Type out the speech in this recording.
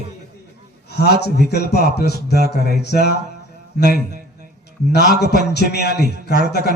हाच विकल्प आपल्याला सुद्धा करायचा नाही. नागपंचमी आली, काढता का?